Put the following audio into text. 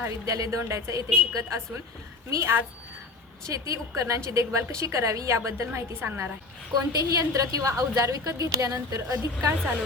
महाविद्यालय दोंडाईचा येथे शिकत असून मी आज शेती उपकरणांची देखभाल कशी करावी याबद्दल माहिती सांगणार आहे. कोणतेही यंत्र किंवा अवजार विकत घेतल्यानंतर अधिक काळ चालवणे.